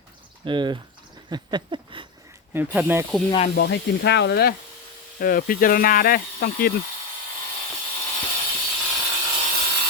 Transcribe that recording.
เออ แผนกคุมงานบอกให้กินข้าวแล้วเด้อ เออ พิจารณาได้ ต้องกิน